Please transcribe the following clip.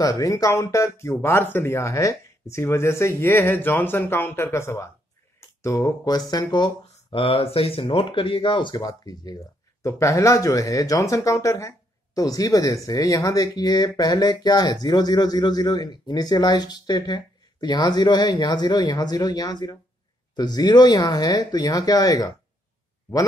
Ring counter Q bar से लिया है, इसी वजह से ये है जॉनसन काउंटर का सवाल। तो क्वेश्चन को सही से नोट करिएगा, उसके बाद कीजिएगा। तो पहला जो है जॉनसन काउंटर है, तो उसी वजह से यहां देखिए पहले क्या है, 0 0 0 0 इनिशियलाइज्ड स्टेट है, तो यहाँ 0 है, यहाँ 0, यहाँ 0, यहाँ 0, तो 0 यहाँ है तो यहाँ क्या आएगा, 1।